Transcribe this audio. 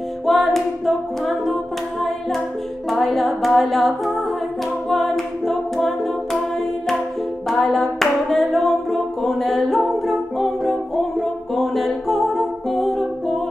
Juanito cuando baila, baila, baila, baila. Juanito cuando baila, baila con el hombro, hombro, hombro, con el codo, codo, codo.